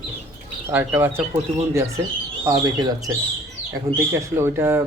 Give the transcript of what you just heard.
আর একটা বাচ্চা প্রতিবন্ধী আছে, পা বেঁকে যাচ্ছে। এখন থেকে আসলে ওইটা।